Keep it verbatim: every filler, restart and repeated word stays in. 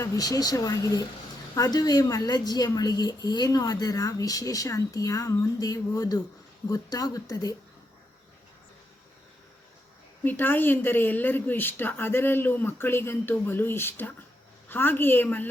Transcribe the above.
ವಿಶೇಷವಾಗಿದೆ. ಅದುವೇ ಮಲ್ಲಜ್ಜಿಯ ಮಳಿಗೆ. ಏನು ಅದರ ವಿಶೇಷ ಅಂತೀಯಾ? ಮುಂದೆ ಓದು, ಗೊತ್ತಾಗುತ್ತದೆ. ಮಿಠಾಯಿ ಎಂದರೆ ಎಲ್ಲರಿಗೂ ಇಷ್ಟ. ಅದರಲ್ಲೂ ಮಕ್ಕಳಿಗಂತೂ ಬಲು ಇಷ್ಟ. ಹಾಗೆಯೇ ಮಲ್ಲ.